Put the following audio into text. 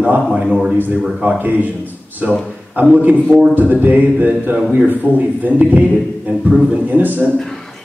Not minorities, they were Caucasians. So I'm looking forward to the day that we are fully vindicated and proven innocent.